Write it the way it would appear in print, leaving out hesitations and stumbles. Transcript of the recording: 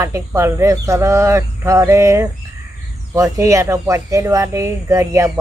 માટી પલળે સરસ ઠરે, પછી એને પચેડવાની ગળિયા.